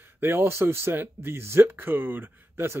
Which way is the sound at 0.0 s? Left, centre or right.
Right.